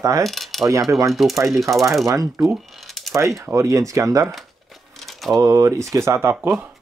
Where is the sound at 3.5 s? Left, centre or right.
Right.